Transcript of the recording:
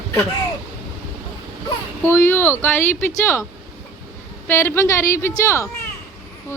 അയ്യോ, കരയിപ്പിച്ചോ? പേരപ്പൻ കരയിപ്പിച്ചോ?